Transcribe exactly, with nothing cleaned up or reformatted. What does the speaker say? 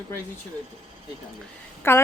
Price ছিল এইটা। Colour.